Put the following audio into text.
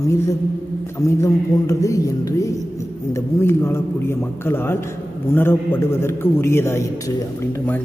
அமிர்தம் போன்றது என்று இந்த பூமியில் வாழக்கூடிய மக்களால் உணரப்படுவதற்கு உரியதாயிற்று அப்படின்ற மாதிரி.